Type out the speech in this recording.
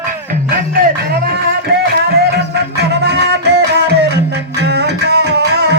நன்னே நரநானே நானே நன்னன் நரநானே நானே நன்னன்.